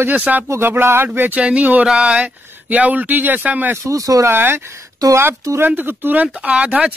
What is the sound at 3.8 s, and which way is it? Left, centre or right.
Speech, right.